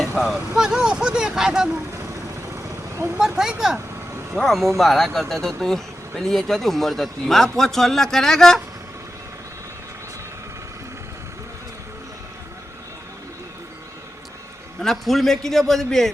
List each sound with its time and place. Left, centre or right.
0.2 s speech: centre
0.5 s speech: centre
3.2 s speech: centre
4.4 s a man's voice: centre
14.8 s a man's voice: centre